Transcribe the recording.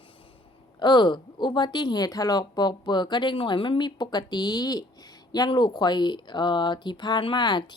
อุบัติเหตุถลอกปอกเปิกกับเด็กน้อยมันมีปกติ อย่างลูกข้อยที่ผ่านมา